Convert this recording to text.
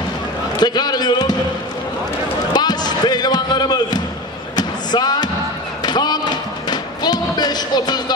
Tekrar ediyorum. Baş pehlivanlarımız saat tam 15.30'da.